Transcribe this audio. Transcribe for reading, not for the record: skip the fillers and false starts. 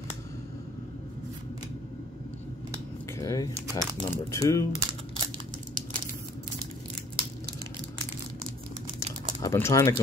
Okay, pack number 2. I've been trying to